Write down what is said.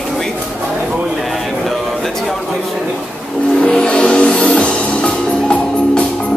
Week, and let's see how it goes.